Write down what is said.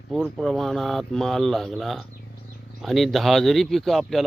भरपूर प्रमाणात माल लागला आणि 10 जरी पिकं आपल्याला.